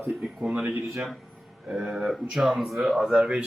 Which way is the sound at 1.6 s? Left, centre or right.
Centre.